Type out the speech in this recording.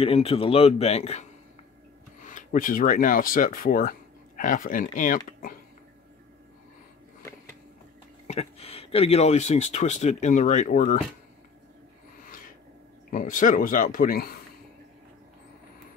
Into the load bank, which is right now set for half an amp. Got to get all these things twisted in the right order. Well, it said it was outputting.